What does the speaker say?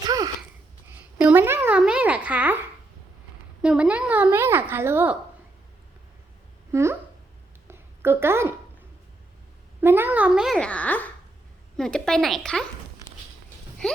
ค่ะ หนูมานั่งรอแม่เหรอคะ หนูมานั่งรอแม่เหรอคะลูก หืม กูเกิล มานั่งรอแม่เหรอ หนูจะไปไหนคะ?